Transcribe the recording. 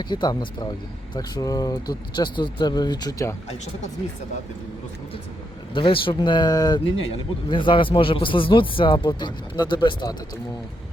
І там насправді. Так що тут чисто в тебе відчуття. А якщо так от з місця дати, він розкрутиться? Дивись, щоб не. Ні, я не буду. Він зараз може послизнутися або на деби стати, тому.